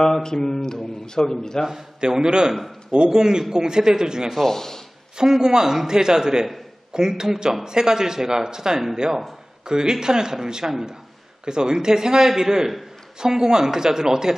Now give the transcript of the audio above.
김동석입니다. 네, 오늘은 5060 세대들 중에서 성공한 은퇴자들의 공통점 세 가지를 제가 찾아냈는데요. 그 1탄을 다루는 시간입니다. 그래서 은퇴 생활비를 성공한 은퇴자들은 어떻게